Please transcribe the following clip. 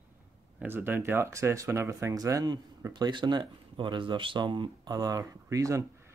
Is it down to access when everything's in, replacing it, or is there some other reason?